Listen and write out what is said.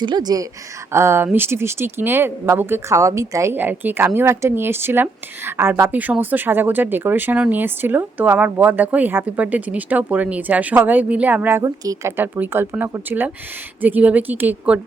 যে মিষ্টি ফিষ্টি কিনে বাবুকে খাওয়াবি তাই। আর কেক আমিও একটা নিয়ে এসেছিলাম, আর বাপির সমস্ত সাজাগোজার ডেকোরেশনও নিয়ে এসেছিলো। তো আমার বর দেখো এই হ্যাপি বার্থডে জিনিসটাও পরে নিয়েছে। আর সবাই মিলে আমরা এখন কেক কাটার পরিকল্পনা করছিলাম যে কীভাবে কী কেক।